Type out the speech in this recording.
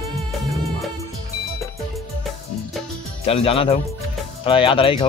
चल जाना था, थोड़ा याद रही।